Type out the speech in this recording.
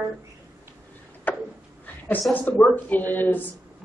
Assess the work is